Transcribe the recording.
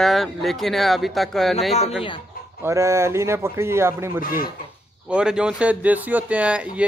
लेकिन अभी तक नहीं पकड़ी। और अली ने पकड़ी है अपनी मुर्गी। और जो से देसी होते हैं ये।